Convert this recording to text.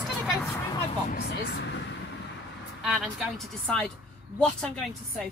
I'm going to go through my boxes and I'm going to decide what I'm going to sow.